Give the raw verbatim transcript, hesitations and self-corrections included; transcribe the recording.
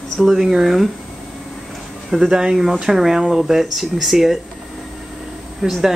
It's the living room. The dining room. I'll turn around a little bit so you can see it. Here's the dining